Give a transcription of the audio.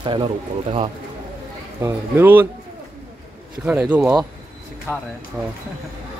Ka en a ruh kawl te kha. Mirun. Sikhar nei du maw? Sikhar e.